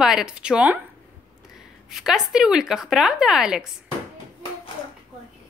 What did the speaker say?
Варят в чем? В кастрюльках, правда, Алекс?